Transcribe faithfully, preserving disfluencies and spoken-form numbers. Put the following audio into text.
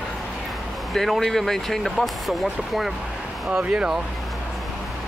They don't even maintain the bus, so what's the point of, of you know,